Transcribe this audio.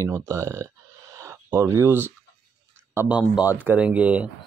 होता है। और व्यूज़, अब हम बात करेंगे।